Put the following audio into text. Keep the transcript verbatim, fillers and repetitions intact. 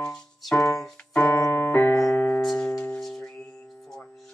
Three, four, one, two, three, four.